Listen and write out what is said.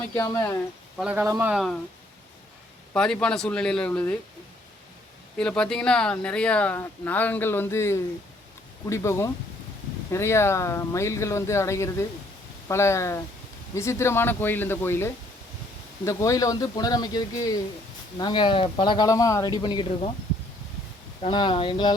அமைக்காமல் பல காலமாக பாதிப்பான சூழ்நிலையில் உள்ளது. இதில் பார்த்திங்கன்னா நிறையா நாகங்கள் வந்து குடிபோகும், நிறையா மயில்கள் வந்து அடைகிறது. பல விசித்திரமான கோயில் இந்த கோயில். இந்த கோயிலை வந்து புனரமைக்கிறதுக்கு நாங்கள் பல காலமாக ரெடி பண்ணிக்கிட்டு இருக்கோம். ஆனால் எங்களால்.